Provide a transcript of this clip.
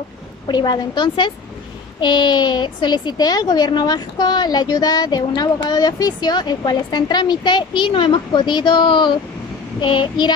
Privado. Entonces, solicité al gobierno vasco la ayuda de un abogado de oficio, el cual está en trámite y no hemos podido ir.